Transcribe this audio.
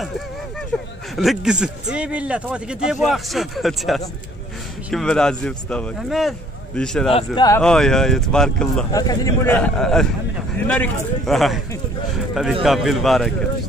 Leggzent. إي بالله، tuɣa tgid bu axsen. Kemmel a ɛzizi Muṣṭafa. Fehmet? Nican a ɛzizi. Ay, ay, تبارك الله. الملك. Ad ig Ṛebbi lbaraka.